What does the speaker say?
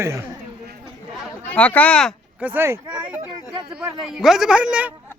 आका, कसं आहे? गज भरलं.